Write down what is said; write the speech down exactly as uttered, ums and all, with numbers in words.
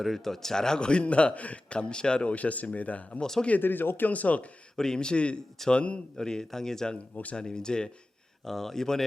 또 잘하고 있나 감시하러 오셨습니다. 뭐 소개해드리죠. 옥경석 우리 임시 전 우리 당회장 목사님 이제 어 이번에.